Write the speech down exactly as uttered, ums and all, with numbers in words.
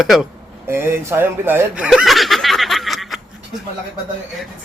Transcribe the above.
Eh, sayang binayad ko. Mas malaki pa daw yung edits.